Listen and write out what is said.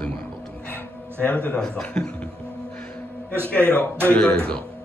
でもやろうと思って。さあやめといた方がいいぞ。よし、気合い入れろ。気合い入れるぞ。